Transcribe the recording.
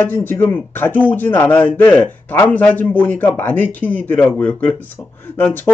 사진 지금 가져오진 않았는데 다음 사진 보니까 마네킹이더라고요. 그래서 난